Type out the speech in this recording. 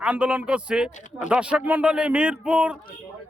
আন্দোলন করছি। দর্শক মণ্ডলী, মিরপুর।